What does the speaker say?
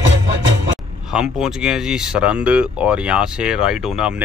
हम पहुंच गए हैं जी सरहिंद और यहाँ से राइट होना हमने।